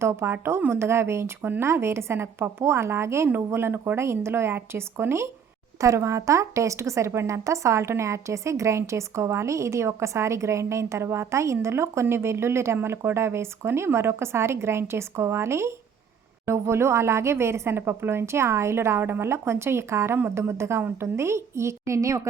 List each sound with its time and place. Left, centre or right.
0.0 s speech: right
1.4 s speech: right
1.6 s speech: right